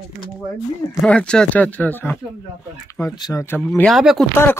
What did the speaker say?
Mobile में। अच्छा अच्छा अच्छा अच्छा चल जाता है। अच्छा अच्छा, यहाँ पे कुत्ता रखा।